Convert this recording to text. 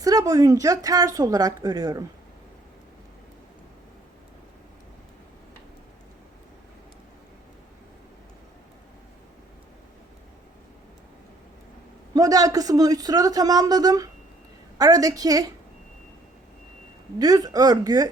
Sıra boyunca ters olarak örüyorum. Model kısmını 3 sırada tamamladım. Aradaki düz örgü.